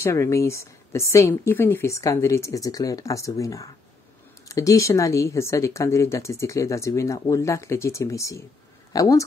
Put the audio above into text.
Remains the same even if his candidate is declared as the winner. Additionally, he said the candidate that is declared as the winner will lack legitimacy. I won't.